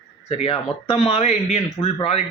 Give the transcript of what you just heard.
சரியா? மொத்தமாகவே Indian full project.